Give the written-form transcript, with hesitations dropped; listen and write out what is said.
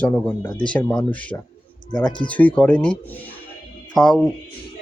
জনগণরা, দেশের মানুষরা, যারা কিছুই করেনি, ফাউ।